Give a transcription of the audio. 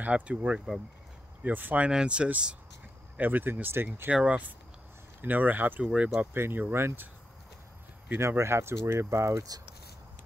Have to worry about your finances. Everything is taken care of. You never have to worry about paying your rent. You never have to worry about